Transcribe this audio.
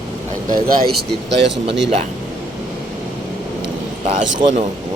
Kain tayo guys, dito tayo sa Manila. Taas ko, no?